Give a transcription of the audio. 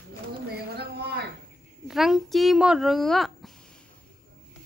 Răng chi mò rứa.